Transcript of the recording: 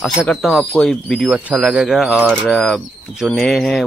आशा करता हूँ आपको ये वीडियो अच्छा लगेगा और जो नए हैं।